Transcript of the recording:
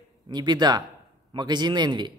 Не беда. Магазин Энви.